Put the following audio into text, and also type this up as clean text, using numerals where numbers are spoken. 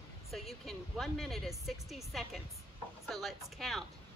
So you can, 1 minute is 60 seconds. So let's count.